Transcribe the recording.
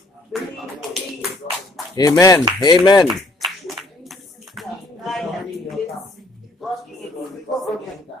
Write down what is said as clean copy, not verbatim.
Amen. Amen.